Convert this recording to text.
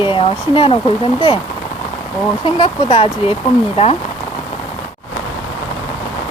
시나노 골드인데 생각보다 아주 예쁩니다.